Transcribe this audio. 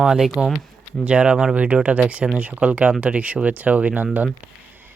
আলাইকুম। যারা আমার ভিডিওটা দেখছেন সকলকে আন্তরিক শুভেচ্ছা অভিনন্দন।